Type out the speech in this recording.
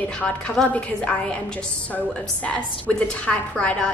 Hardcover because I am just so obsessed with the typewriter.